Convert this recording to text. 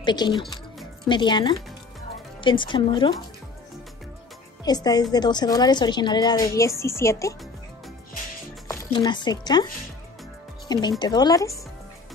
Pequeño. Mediana. Vince Camuto. Esta es de 12 dólares, original era de 17. Una seca en 20 dólares.